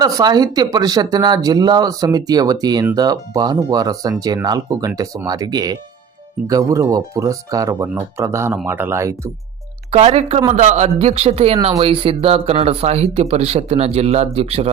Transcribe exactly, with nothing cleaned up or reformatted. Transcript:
ಸಾಹಿತ್ಯ ಪರಿಷತ್ತಿನ ಜಿಲ್ಲಾ ಸಮಿತಿಯ ವತಿಯಿಂದ ಭಾನುವಾರ ಸಂಜೆ ನಾಲ್ಕು ಗಂಟೆ ಸುಮಾರಿಗೆ ಗೌರವ ಪುರಸ್ಕಾರವನ್ನು ಪ್ರದಾನ ಮಾಡಲಾಯಿತು. ಕಾರ್ಯಕ್ರಮದ ಅಧ್ಯಕ್ಷತೆಯನ್ನು ವಹಿಸಿದ್ದ ಕನ್ನಡ ಸಾಹಿತ್ಯ ಪರಿಷತ್ತಿನ ಜಿಲ್ಲಾಧ್ಯಕ್ಷರ.